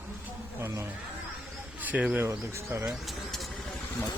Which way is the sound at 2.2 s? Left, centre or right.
Right.